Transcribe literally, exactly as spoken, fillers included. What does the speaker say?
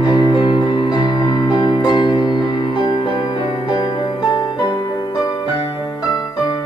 (no speech)